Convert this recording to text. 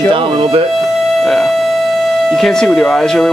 Down a little bit. Yeah. You can't see with your eyes really.